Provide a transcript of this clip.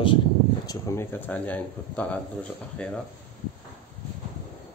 تشوفوا ملي كتعلي عينك وتطلع الدروج الأخيرة.